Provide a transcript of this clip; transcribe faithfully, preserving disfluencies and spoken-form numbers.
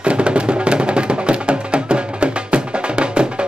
(no speech)